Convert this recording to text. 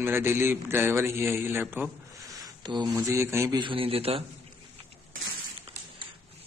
मेरा daily driver ही है ये लैपटॉप, तो मुझे ये कहीं भी इशू नहीं देता।